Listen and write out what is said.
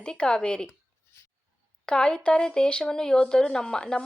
ನದಿ ಕಾವೇರಿ. ಕಾಯುತ್ತಾರೆ ದೇಶವನ್ನು ಯೋಧರು ನಮ್ಮ.